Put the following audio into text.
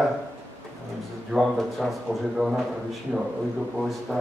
Dívám, tak třeba spořitelna tradiční oligopolista.